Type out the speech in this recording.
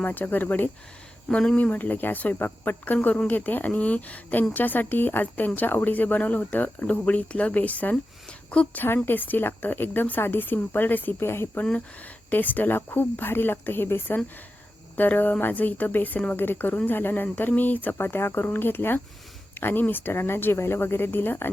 कामाच्या गडबडीत. म्हणून मी म्हटलं की आज स्वयंपाक पटकन करून घेते आणि त्यांच्यासाठी आज त्यांच्या आवडीचे बनवलं होतं ढोबळीतलं बेसन. खूप छान टेस्टी लागतं, एकदम साधी सिंपल रेसिपी आहे, पण टेस्टला खूप भारी लागतं हे बेसन. तर माझं इथं बेसन वगैरे करून झाल्यानंतर मी चपात्या करून घेतल्या आणि मिस्टरांना जेवायला वगैरे दिलं. आणि